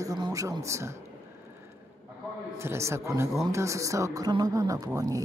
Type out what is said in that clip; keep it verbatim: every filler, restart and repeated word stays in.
Jego małżonce. Teresa Kunegunda została koronowana w łonie.